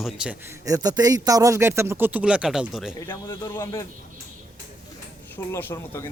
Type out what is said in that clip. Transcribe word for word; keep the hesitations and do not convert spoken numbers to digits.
হচ্ছে। এ, তাতে এই তাওরাস গাড়িতে আপনার কতগুলা কাঁঠাল ধরে? এটার মধ্যে ধরবো আমরা ষোলোশোর মতো।